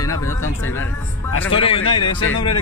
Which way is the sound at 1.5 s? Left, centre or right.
Centre.